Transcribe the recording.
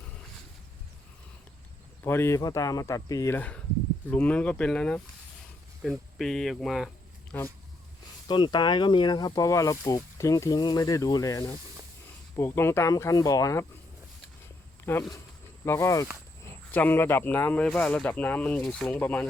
พอดีพ่อตามาตัดปีแล้ว หลุมนั้นก็เป็นแล้วนะ เป็นปีออกมาครับ ต้นตายก็มีนะครับ เพราะว่าเราปลูกทิ้งไม่ได้ดูแลนะครับ ปลูกตรงตามคันบ่อนะครับ เราก็ จำระดับน้ำไว้ว่าระดับน้ำมันอยู่สูงประมาณ